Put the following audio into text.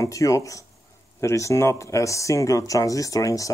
Tubes. There is not a single transistor inside.